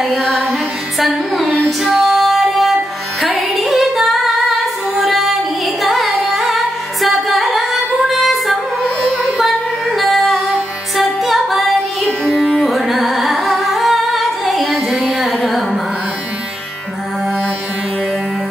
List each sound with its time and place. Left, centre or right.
0.2 s music: centre
0.9 s music: centre
9.9 s music: centre